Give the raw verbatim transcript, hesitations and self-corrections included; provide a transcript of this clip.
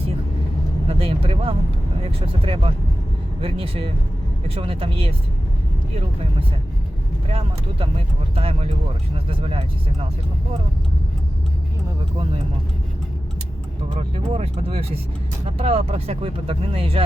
Всіх надаємо перевагу, якщо це треба, верніше, якщо вони там є. І рухаємося прямо. Тут ми повертаємо ліворуч. У нас дозволяючий сигнал світлофору. І ми виконуємо поворот ліворуч, подивившись направо про всяк випадок, не наїжджаючи.